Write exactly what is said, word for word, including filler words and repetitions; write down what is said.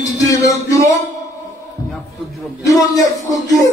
Téeméer ak juróom juróom-ñaar fukk ak juróom.